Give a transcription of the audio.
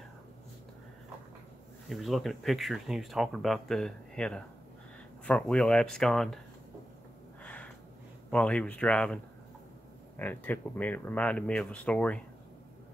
He was looking at pictures and he was talking about he had a front wheel abscond while he was driving, and it tickled me and it reminded me of a story.